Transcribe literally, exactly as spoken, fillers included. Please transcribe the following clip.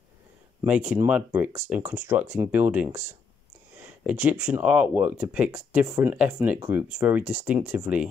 making mud bricks and constructing buildings. Egyptian artwork depicts different ethnic groups very distinctively.